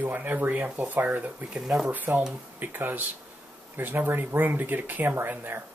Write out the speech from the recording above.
On every amplifier that we can never film because there's never any room to get a camera in there.